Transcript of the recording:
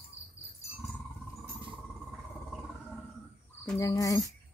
เป็นยังไง